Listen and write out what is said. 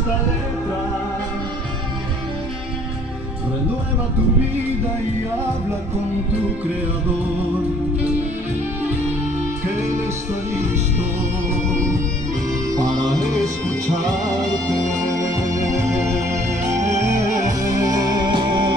Esta letra renueva tu vida y habla con tu Creador, que Él está listo para escucharte.